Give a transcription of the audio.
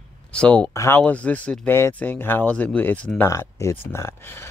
So how is this advancing? How is it? It's not. It's not.